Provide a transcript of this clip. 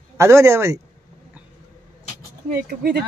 അത് മതി, അത് മതി. മേക്കപ്പ്.